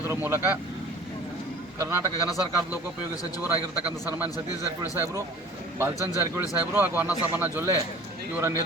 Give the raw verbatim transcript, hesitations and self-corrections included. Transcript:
ಮೂಲಕ ಕರ್ನಾಟಕ ಘನ ಸರ್ಕಾರದ ಲೋಕೋಪಯೋಗಿ ಸಚಿವರಾಗಿರ್ತಕ್ಕಂಥ ಸನ್ಮಾನ್ಯ ಸತೀಶ್ ಜಾರಕಿಹೊಳಿ ಸಾಹೇಬರು, ಬಾಲಚಂದ್ರ ಜಾರಕಿಹೊಳಿ ಸಾಹೇಬರು ಹಾಗೂ ಅಣ್ಣಸಾಬಣ್ಣ ಜೊಲ್ಲೆ ಇವರ.